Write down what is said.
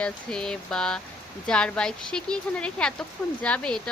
আছে বা যার বাইক সে কি এখানে রেখে এতক্ষণ যাবে? এটা।